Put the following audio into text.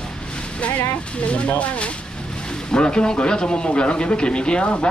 来来，两分钟来。无啦，叫拢过遐全部摸起来，人家欲摕物件。无。